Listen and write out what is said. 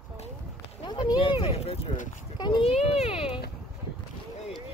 No, come here. Come here.